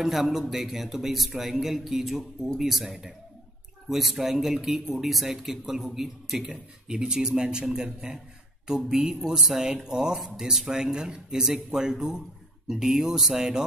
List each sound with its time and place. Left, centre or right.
0.0 s speech: centre